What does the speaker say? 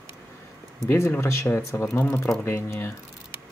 Безель вращается в одном направлении.